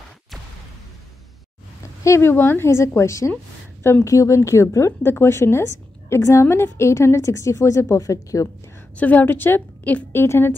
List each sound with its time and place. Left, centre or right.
2.0 s a woman's voice: left
8.9 s a woman's voice: left
10.2 s a woman's voice: left